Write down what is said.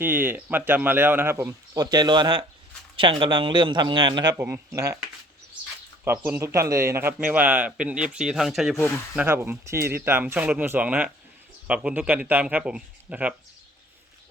ที่มัดจำมาแล้วนะครับ ผมอดใจรอนะฮะ ช่างกำลังเริ่มทำงานนะครับ ผมนะฮะ ขอบคุณทุกท่านเลยนะครับ ไม่ว่าเป็น FC ทางชัยภูมินะครับ ผมที่ติดตามช่องรถมือสองนะฮะ ขอบคุณทุกการติดตามครับผมนะครับ